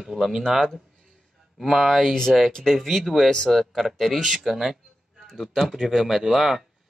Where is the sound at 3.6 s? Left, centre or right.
Centre.